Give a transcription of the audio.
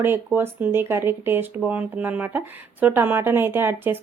కూడా ఎక్కువ వస్తుంది, కర్రీకి టేస్ట్ బాగుంటుంది అనమాట. సో టమాటాని అయితే యాడ్.